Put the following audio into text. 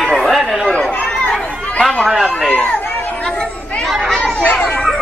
Dale duro. Vamos a darle.